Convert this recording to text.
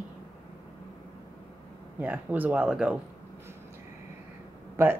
Yeah, it was a while ago. But